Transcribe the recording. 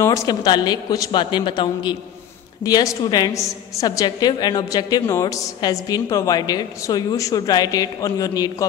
Notes के मुतालिक कुछ बातें बताऊंगी। Dear students, subjective and objective notes has been provided, so you should write it on your neat copy.